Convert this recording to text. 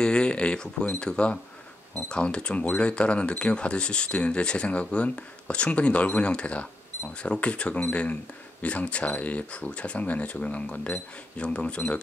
AF 포인트가 가운데 좀 몰려있다라는 느낌을 받으실 수도 있는데 제 생각은 충분히 넓은 형태다. 새롭게 적용된 위상차 AF 차상면에 적용한 건데 이 정도면 좀 넓게.